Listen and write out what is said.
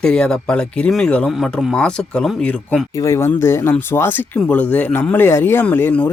தெரியாத பல கிருமிகளும் மற்றும் மாசுக்களும் இருக்கும். இவை வந்து நம் சுவாசிக்கும் பொழுது நம்மளை அறியாமலே.